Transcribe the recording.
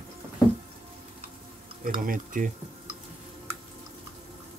E lo metti.